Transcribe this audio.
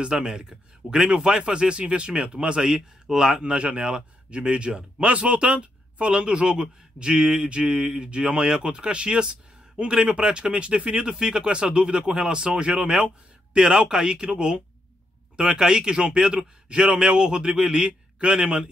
Da América. O Grêmio vai fazer esse investimento, mas aí lá na janela de meio de ano. Mas voltando, falando do jogo de amanhã contra o Caxias, um Grêmio praticamente definido, fica com essa dúvida com relação ao Geromel, terá o Kaique no gol. Então é Kaique, João Pedro, Geromel ou Rodrigo Ely, Kahneman.